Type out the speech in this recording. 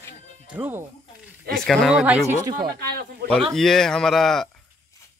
ध्रुव। इसका नाम है ध्रुव। 64। और ये हमारा।